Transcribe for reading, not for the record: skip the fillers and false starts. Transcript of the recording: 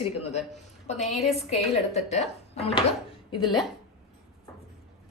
ഇരിക്കുന്നത്. അപ്പോൾ നേരെ സ്കെയിൽ എടുത്തിട്ട് നമ്മൾക്ക് ഇതിൽ